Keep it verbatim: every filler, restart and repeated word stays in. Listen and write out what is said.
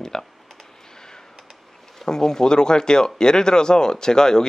한번 보도록 할게요. 예를 들어서 제가 여기.